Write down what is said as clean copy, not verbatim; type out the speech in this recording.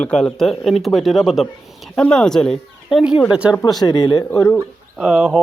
കാലത്ത് എനിക്ക് പറ്റിയൊരു അബദ്ധം എന്താണെന്ന് വെച്ചാൽ, എനിക്കിവിടെ ചെർപ്പുളശ്ശേരിയിൽ ഒരു